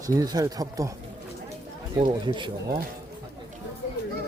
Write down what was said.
진사의 탑도 보러 오십시오.